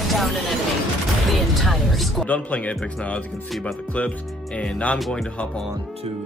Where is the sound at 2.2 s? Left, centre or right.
Left.